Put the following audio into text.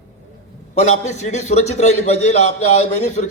पण आपली शिर्डी सुरक्षित राहिली पाहिजे, आपल्या आई बहिणी सुरक्षित.